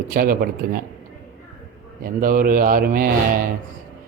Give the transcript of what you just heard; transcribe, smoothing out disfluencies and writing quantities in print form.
உற்சாகப்படுத்துங்க. எந்த ஒரு யாருமே.